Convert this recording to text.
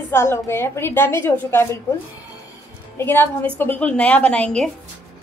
साल हो गए हैं, पर ये डैमेज हो चुका है बिल्कुल, लेकिन अब हम इसको बिल्कुल नया बनाएंगे।